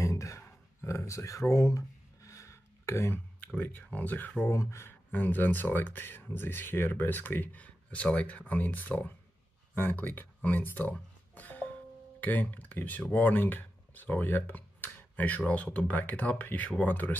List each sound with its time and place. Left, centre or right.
0.0 s a sound: left
3.3 s speech: left
4.5 s speech: left
5.1 s speech: left